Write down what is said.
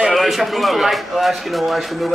Deixa muito like. Eu acho que não, acho que o meu